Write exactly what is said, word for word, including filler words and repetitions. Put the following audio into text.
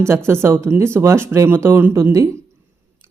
Success అవుతుంది. సుభాష్ ప్రేమతో ఉంటుంది.